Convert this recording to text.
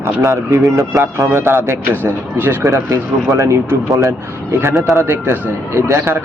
আপনার বিভিন্ন প্ল্যাটফর্মে তারা দেখতেছে, বিশেষ করে ফেসবুক বলেন, ইউটিউব বলেন, এখানে তারা দেখতেছে। এই দেখার।